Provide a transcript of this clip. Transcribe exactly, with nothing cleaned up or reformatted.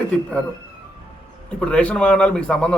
తిప్పారు. ఇప్పుడు రేషన్ వాహనాలు మీకు సంబంధం.